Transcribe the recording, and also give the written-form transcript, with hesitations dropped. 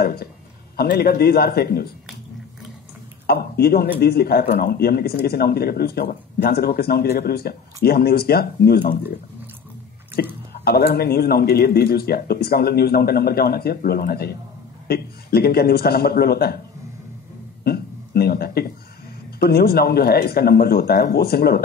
बच्चे, हमने लिखा these are fake news. अब ये जो हमने दीज लिखा है प्रोनाउन, ये हमने किसी न किसी नाउन की जगह पर यूज किया होगा। ध्यान से देखो किस नाउन की जगह पर यूज किया, ये हमने यूज किया न्यूज नाउन की जगह पर, ठीक। अब अगर हमने न्यूज नाउन के लिए these use किया तो इसका मतलब न्यूज नाउन का नंबर क्या होना चाहिए, प्लुरल होना चाहिए, ठीक। लेकिन क्या न्यूज का नंबर प्लुरल होता है? नहीं होता है, ठीक है। तो न्यूज नाउन जो है इसका नंबर जो होता है वो सिंगुलर होता है।